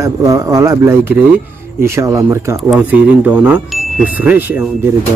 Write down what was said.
Waa la apply gareeyey, insha Allah. Marka waan fiirin doonaa, refresh ayaan u diri doonaa.